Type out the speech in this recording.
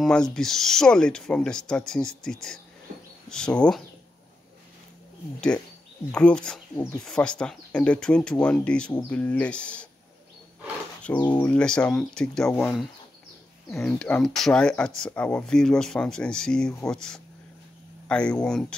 Must be solid from the starting state, so the growth will be faster and the 21 days will be less. So let's take that one and try at our various farms and see what I want.